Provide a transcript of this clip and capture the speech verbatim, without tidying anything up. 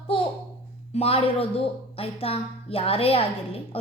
ತಪ್ಪು ಮಾಡಿರೋದು, ಆಯಿತಾ, ಯಾರೇ ಆಗಿರಲಿ.